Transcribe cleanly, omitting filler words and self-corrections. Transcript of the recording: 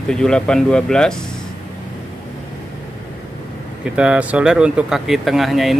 7812. Kita solder untuk kaki tengahnya ini.